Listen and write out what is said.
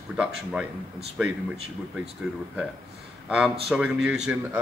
Production rate and speed in which it would be to do the repair. So we're going to be using